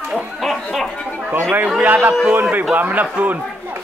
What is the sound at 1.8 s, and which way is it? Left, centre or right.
A man's voice, right.